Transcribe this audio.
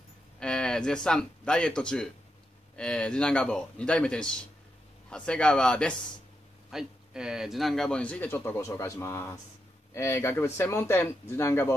絶賛ダイエット中、次男画房2代目店主長谷川です。はい、次男画房についてちょっとご紹介します。額縁専門店次男画房。